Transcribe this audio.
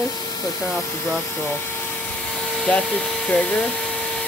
So turn off the brush roll. That's its trigger.